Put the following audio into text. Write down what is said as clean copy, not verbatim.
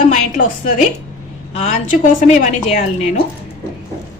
మా ఇంట్లో వస్తుంది. ఆ అంచు కోసమే ఇవన్నీ చేయాలి నేను.